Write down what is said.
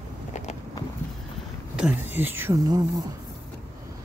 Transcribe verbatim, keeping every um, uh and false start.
Так, здесь что, нормал?